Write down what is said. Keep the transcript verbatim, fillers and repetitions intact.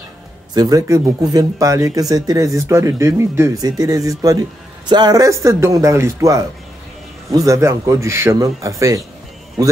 C'est vrai que beaucoup viennent parler que c'était les histoires de deux mille deux, c'était les histoires de... Ça reste donc dans l'histoire. Vous avez encore du chemin à faire.